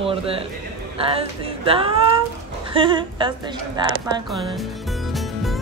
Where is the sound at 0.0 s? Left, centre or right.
Centre.